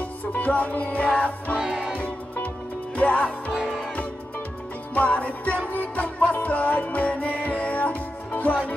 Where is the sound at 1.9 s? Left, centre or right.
Left.